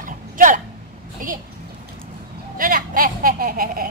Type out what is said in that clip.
这了，哎，这这，哎嘿嘿嘿嘿。